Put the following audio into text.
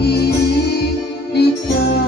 Ikaw.